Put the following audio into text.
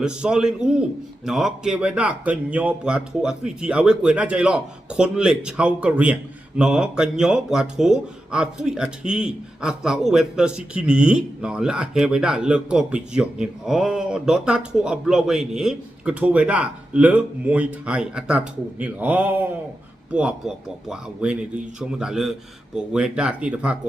စီလ့အူ ကဲဝဲဒၣ်ကညီပှၤထိအသွံၣ်ထံ အဝဲကွဲးဒၣ်ကအံၤလီၤ คนเหล็กชาวกะเหรี่ยง ကညီပှၤထိအသွံၣ်အထံ အသးအိၣ်ဝဲ 32 နံၣ် လၢအဟဲဝဲဒၣ်လၢကီၢ်ပယီၤန့ၣ်လီၤ. ဒီးတၢ်ထိအဘျီဝဲအံၤန့ၣ် ကထိဝဲဒၣ်လၢ มวยไทย အတၢ်ထိန့ၣ်လီၤ. ပှၤပှၤပှၤပှၤ အဝဲန့ၣ်ဒုး ယဆိကမိၣ်သးလၢ ပဝဲဒၣ်သ့ၣ်တဖၣ်ကိ